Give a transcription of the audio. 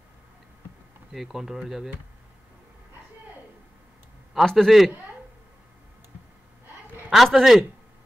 এই কন্ট্রোলার যাবে। আসতেছি আসতেছি।